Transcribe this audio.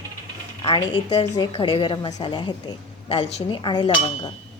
आणि इतर जे खडे गरम मसाले आहेत ते, दालचिनी आणि लवंग.